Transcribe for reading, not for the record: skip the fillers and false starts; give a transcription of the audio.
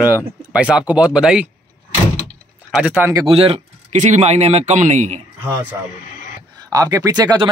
भाई साहब को बहुत बधाई। राजस्थान के गुजर किसी भी मायने में कम नहीं है। हाँ साहब। आपके पीछे का जो